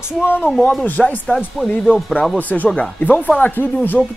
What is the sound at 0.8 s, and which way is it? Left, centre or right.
Speech, left.